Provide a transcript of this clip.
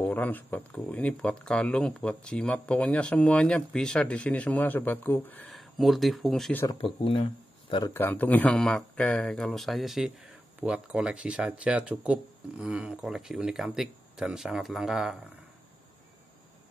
Koran sobatku. Ini buat kalung, buat jimat, pokoknya semuanya bisa di sini semua sobatku. Multifungsi, serbaguna, tergantung yang make. Kalau saya sih buat koleksi saja cukup, koleksi unik antik dan sangat langka.